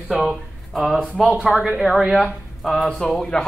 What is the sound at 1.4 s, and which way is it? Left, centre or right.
Speech, centre.